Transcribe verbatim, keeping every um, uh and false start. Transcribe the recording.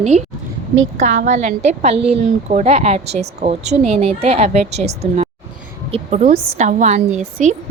మీకు కావాలంటే పల్లీలను కూడా యాడ్ చేసుకోవచ్చు, నేనైతే అవాయిడ్ చేస్తున్నాను. ఇప్పుడు స్టవ్ ఆన్ చేసి.